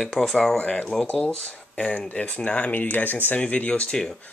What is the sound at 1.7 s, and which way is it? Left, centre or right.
Speech, left.